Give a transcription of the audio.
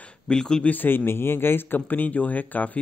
बिल्कुल भी सही नहीं है गाइस। कंपनी जो है काफ़ी